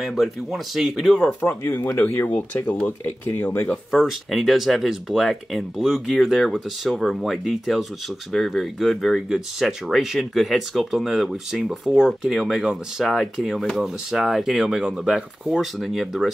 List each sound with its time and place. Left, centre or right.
0.0 s speech: centre
1.5 s speech: left
3.9 s speech: centre